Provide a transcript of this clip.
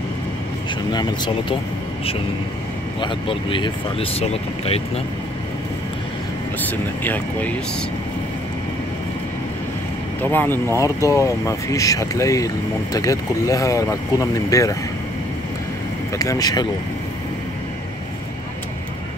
عشان نعمل سلطة، عشان واحد برضو يهف عليه السلطة بتاعتنا، بس ننقيها كويس. طبعا النهاردة مفيش، هتلاقي المنتجات كلها مركونة من امبارح، فتلاقيها مش حلوة.